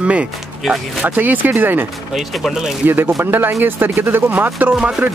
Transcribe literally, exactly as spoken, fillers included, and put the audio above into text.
में। ये देखिए अच्छा ये इसके डिजाइन है, भाई, इसके बंडल आएंगे। ये देखो बंडल आएंगे इस तरीके से। देखो मात्र और मात्र।